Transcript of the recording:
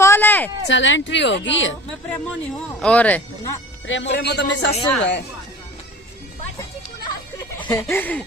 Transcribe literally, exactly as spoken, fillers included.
बोले चल एंट्री होगी। मैं प्रेमो नहीं हूँ। और ना प्रेमो तो मेरी सासू है।